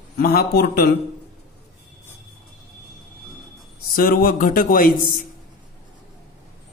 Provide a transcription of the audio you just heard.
महापोर्टल सर्व घटक वाईज.